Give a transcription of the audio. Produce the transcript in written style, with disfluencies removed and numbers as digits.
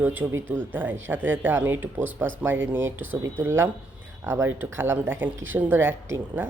ছবি তুলতে হয়। সাথে সাথে আমি একটু পোস্ট পাস মাইরে নিয়ে একটু ছবি তুললাম, আবার একটু খালাম। দেখেন কি সুন্দর অ্যাক্টিং না।